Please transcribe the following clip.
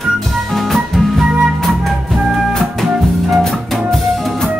(no speech)